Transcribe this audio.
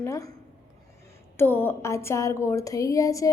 તો આ ચાર ગોળ થઈ ગયા છે.